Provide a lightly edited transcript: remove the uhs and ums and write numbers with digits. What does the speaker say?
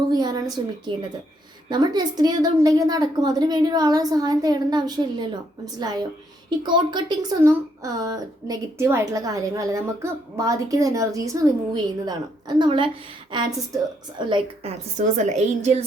ചെയ്യാനാണ് ശ്രമിക്കേണ്ടത്. നമ്മുടെ ഡെസ്റ്റിനി അതുണ്ടെങ്കിൽ നടക്കും. അതിന് വേണ്ടി ഒരാളെ സഹായം തേടേണ്ട ആവശ്യമില്ലല്ലോ. മനസ്സിലായോ? ഈ കോഡ് കട്ടിങ്സ് ഒന്നും നെഗറ്റീവായിട്ടുള്ള കാര്യങ്ങളല്ല, നമുക്ക് ബാധിക്കുന്ന എനർജീസ് റിമൂവ് ചെയ്യുന്നതാണ്. അത് നമ്മളെ ancestors, like ancestors അല്ല, ഏഞ്ചൽസ്.